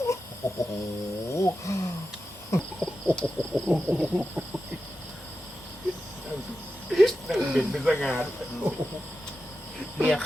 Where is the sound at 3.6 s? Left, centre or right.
Centre.